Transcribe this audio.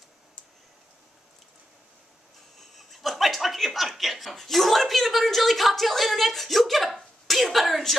What am I talking about again? You want a peanut butter and jelly cocktail, internet? You get a peanut butter and jelly.